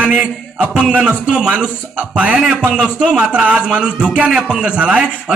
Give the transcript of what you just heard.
अपंग नसतो माणूस, पायाने अपंग असतो, मात्र आज माणूस डोक्याने अपंग झालाय.